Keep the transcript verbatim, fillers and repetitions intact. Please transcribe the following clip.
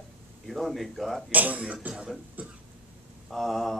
You don't need God. You don't need heaven. Uh,